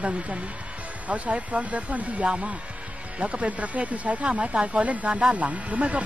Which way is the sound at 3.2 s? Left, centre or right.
Right.